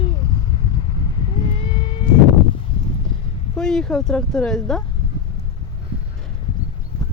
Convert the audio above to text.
Поїхав тракторець, да?